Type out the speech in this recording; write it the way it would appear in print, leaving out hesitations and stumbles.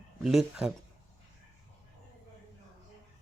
ลึกครับ